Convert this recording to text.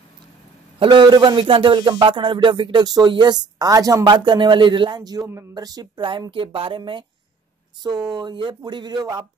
Hello everyone, Vikrant, welcome back another video of Vicky Tech. So yes, आज हम बात करने वाले रिलायंस जियो मेंबरशिप प्राइम के बारे में। सो ये पूरी वीडियो आप